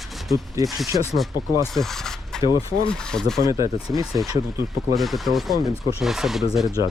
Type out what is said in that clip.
Тут, якщо чесно, покласти телефон, от запам'ятайте це місце, якщо ви тут покладете телефон, він скоріше за все буде заряджати.